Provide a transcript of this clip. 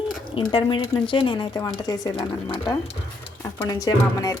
Intermediate నుంచే నేనైతే వంట చేసేదాన్ని అనమాట. అప్పటి నుంచే మా అమ్మ.